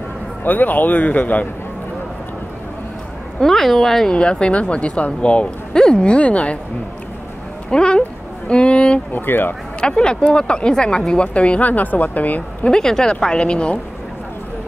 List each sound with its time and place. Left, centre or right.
0.4 s a man's voice: left
3.3 s speech: centre
4.1 s speech: left
7.7 s speech: centre
9.1 s speech: left
9.8 s speech: centre; by 12.4 s left
12.6 s speech: centre